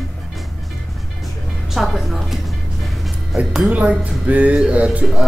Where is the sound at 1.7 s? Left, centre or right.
Centre.